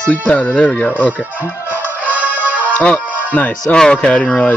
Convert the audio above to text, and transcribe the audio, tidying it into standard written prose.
Sleep powder, there we go. Okay. Oh, nice. Oh, okay, I didn't realize.